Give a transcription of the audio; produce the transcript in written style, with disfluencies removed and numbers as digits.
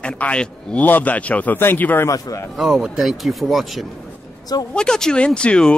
And I love that show, so thank you very much for that. Oh, well, thank you for watching. So what got you into